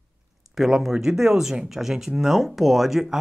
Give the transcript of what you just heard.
Pelo amor de Deus, gente, a gente não pode.